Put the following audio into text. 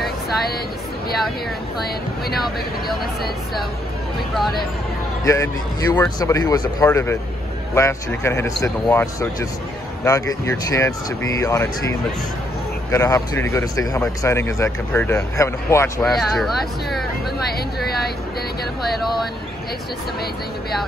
Excited just to be out here and playing. We know how big of a deal this is, so we brought it. Yeah, and you weren't somebody who was a part of it last year. You kind of had to sit and watch, so just now getting your chance to be on a team that's got an opportunity to go to state, how exciting is that compared to having to watch last year? Last year with my injury, I didn't get to play at all, and it's just amazing to be out